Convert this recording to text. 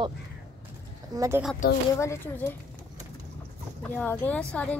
मैं दिखाता हूँ ये वाले चूज़े, ये आ गए हैं सारे।